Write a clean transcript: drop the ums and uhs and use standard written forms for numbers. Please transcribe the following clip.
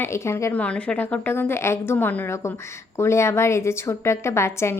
এখানকার মনসা ঠাকুরটা কিন্তু একদম অন্যরকম। কোলে আবার এই যে ছোট্ট একটা বাচ্চা।